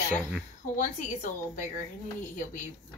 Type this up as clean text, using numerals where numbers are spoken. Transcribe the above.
Something. Well, once he gets a little bigger, he'll be.